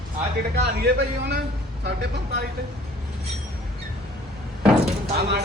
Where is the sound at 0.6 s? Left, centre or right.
Right.